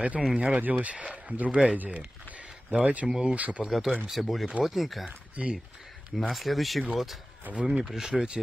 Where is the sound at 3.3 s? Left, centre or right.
Right.